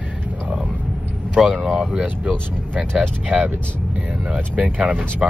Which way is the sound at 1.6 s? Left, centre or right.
Right.